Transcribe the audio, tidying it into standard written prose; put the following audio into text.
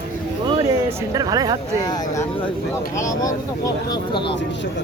ওরে সেন্টার ভালোই হচ্ছে।